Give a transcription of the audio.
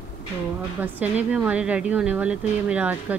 तो अब बस चने भी हमारे रेडी होने वाले। तो ये मेरा आज का।